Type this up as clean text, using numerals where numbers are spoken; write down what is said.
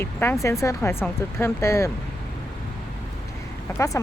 ติดตั้งเซ็นเซอร์ถอย 2 จุดเพิ่มเติม แล้วก็สำ